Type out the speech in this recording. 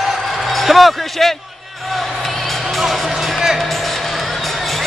Come on, Christian.